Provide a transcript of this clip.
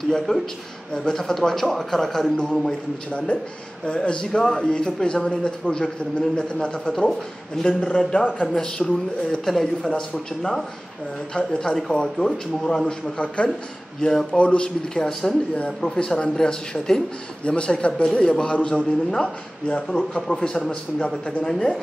ጥያቄዎች በተፈጥሯቸው አከራካሪ እንደሆኑ ማየት እንችላለን። እዚህ ጋር የኢትዮጵያ የዘመናዊነት ፕሮጀክትን ምንነትና ተፈጥሮ እንድንረዳ ከሚያስችሉን የተለያዩ ፈላስፎችና የታሪክ አዋቂዎች፣ ምሁራኖች መካከል የጳውሎስ ሚልኪያስን፣ የፕሮፌሰር አንድሪያስ እሸቴን፣ የመሳይ ከበደ፣ የባህሩ ዘውዴንና ከፕሮፌሰር መስፍን ጋር በተገናኘ።